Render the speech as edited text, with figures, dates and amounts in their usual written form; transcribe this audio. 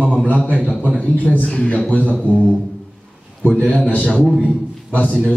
Mamlaka itakuwa na interest ya kuweza kuendelea na shauri, basi inaweza.